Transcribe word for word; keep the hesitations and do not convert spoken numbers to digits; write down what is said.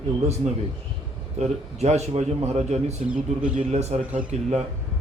एवढंच नव्हे, तर ज्या शिवाजी महाराजांनी सिंधुदुर्ग जिल्ह्यासारखा किल्ला.